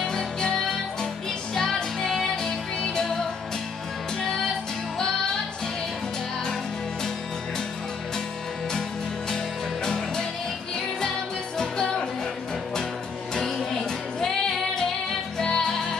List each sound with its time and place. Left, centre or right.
0.0 s music: centre
4.9 s music: centre
9.8 s music: centre
11.5 s music: centre
13.7 s music: centre